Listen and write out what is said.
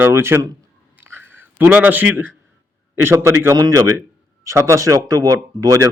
রয়েছেন, তুলা রাশির এই সপ্তাহটি কেমন যাবে? 27শে অক্টোবর 2000।